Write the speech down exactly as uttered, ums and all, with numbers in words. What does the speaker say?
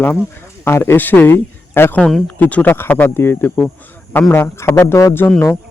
আর এসেই এখন কিছুটা খাবার দিয়ে দেব। আমরা খাবার দেওয়ার জন্য।